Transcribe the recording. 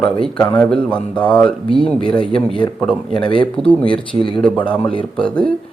கனவில் வந்தால் வீண் விரயம் ஏற்படும். எனவே புது முயற்சியில் ஈடுபடாமல் இருப்பது.